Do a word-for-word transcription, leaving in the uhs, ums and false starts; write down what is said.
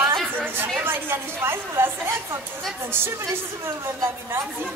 Wahnsinnig, ne? Weil die ja nicht weiß, wo das herkommt. Dann schimmel ich es immer über dem Laminat.